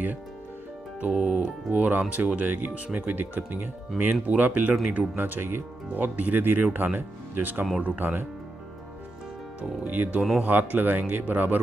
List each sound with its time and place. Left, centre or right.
1.1 s speech: centre
9.6 s speech: right